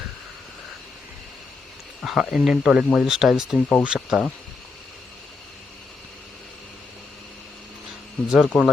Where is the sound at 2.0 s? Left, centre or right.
Centre.